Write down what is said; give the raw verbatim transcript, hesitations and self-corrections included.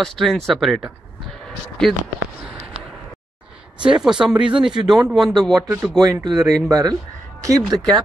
First rain separator. Okay. Say for some reason if you don't want the water to go into the rain barrel, keep the cap.